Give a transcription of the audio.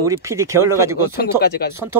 우리 PD 게을러가지고 손톱.